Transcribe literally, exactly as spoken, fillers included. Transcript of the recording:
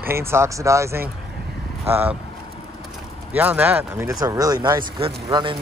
Paint's oxidizing. Uh, beyond that, I mean, it's a really nice, good running.